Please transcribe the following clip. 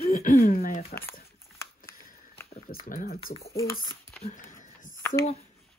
Naja, fast. Dafür ist meine Hand zu groß. So.